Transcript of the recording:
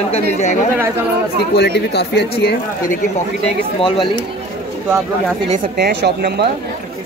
का मिल जाएगा। इसकी क्वालिटी भी काफ़ी अच्छी है। ये देखिए पॉकेट है स्मॉल वाली, तो आप लोग यहाँ से ले सकते हैं। Shop number.